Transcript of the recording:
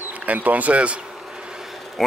Entonces,